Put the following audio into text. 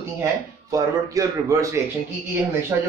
होती हैं फॉरवर्ड की और रिवर्स रिएक्शन की कि ये हमेशा जो।